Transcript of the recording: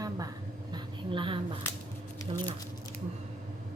5 บาทนะแท่งละ5 บาท น้ำหนัก